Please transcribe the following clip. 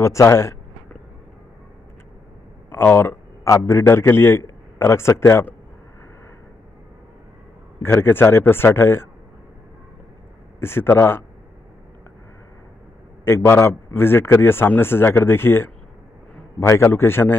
बच्चा है और आप ब्रीडर के लिए रख सकते हैं। आप घर के चारे पे सेट है। इसी तरह एक बार आप विज़िट करिए, सामने से जाकर देखिए। भाई का लोकेशन है।